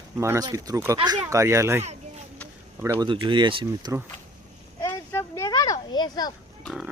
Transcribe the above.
માનસ પિતૃકક્ષ કાર્યાલય આપણે બધું જોઈ રહ્યા છીએ મિત્રો. એ સબ દેખાડો, એ સબ.